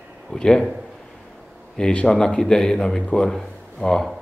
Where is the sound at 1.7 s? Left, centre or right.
Centre.